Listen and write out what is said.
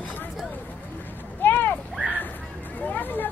Dad, we have another.